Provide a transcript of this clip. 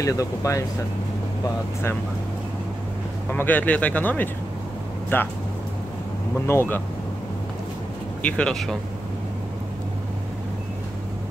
Или докупаемся по акциям. Помогает ли это экономить? Да. Много. И хорошо.